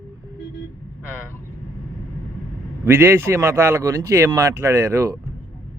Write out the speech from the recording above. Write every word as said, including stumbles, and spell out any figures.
ఉమ్. విదేశీ మతాల గురించి ఏం మాట్లాడారు?